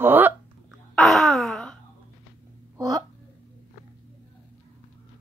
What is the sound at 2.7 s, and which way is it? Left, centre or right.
Speech, centre.